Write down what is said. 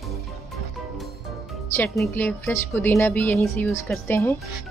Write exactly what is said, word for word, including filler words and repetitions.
चटनी के लिए फ्रेश पुदीना भी यहीं से यूज़ करते हैं।